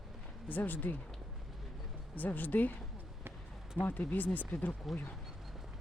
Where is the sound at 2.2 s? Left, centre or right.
Left.